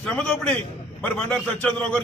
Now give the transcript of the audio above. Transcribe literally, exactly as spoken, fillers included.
శ్రమ దోపిడీ మరి బండారు సత్యేంద్రరావు గారు.